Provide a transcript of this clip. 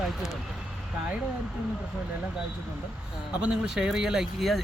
കായ്ച്ചിട്ടുണ്ട്. കായുടെ കാര്യത്തിലൊന്നും പ്രശ്നമില്ല, എല്ലാം കായ്ച്ചിട്ടുണ്ട്. അപ്പോൾ നിങ്ങൾ ഷെയർ ചെയ്യുക, ലൈക്ക് ചെയ്യുക.